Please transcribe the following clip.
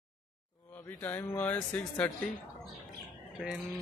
तो अभी टाइम हुआ है 6:30। ट्रेन।